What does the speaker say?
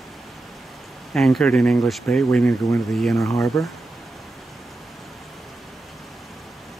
Anchored in English Bay, waiting to go into the inner harbor.